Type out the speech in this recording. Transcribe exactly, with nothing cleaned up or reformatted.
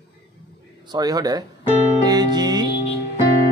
Sorry ဟုတ်တယ် A G။